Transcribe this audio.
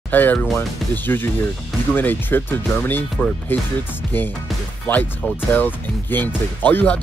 Hey everyone, it's Juju here. You can win a trip to Germany for a Patriots game with flights, hotels, and game tickets. All you have